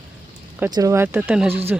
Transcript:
કચરો વાળતા હતા ને હજુ જો.